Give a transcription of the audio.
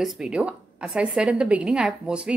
This video, as I said in the beginning, I have mostly